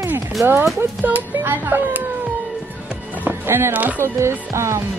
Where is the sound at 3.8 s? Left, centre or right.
Right.